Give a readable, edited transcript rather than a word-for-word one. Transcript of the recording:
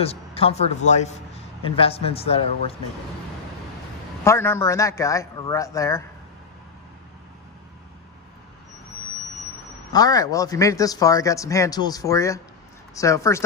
Those comfort of life investments that are worth making. Part number on that guy right there. All right, well, if you made it this far, I got some hand tools for you. So first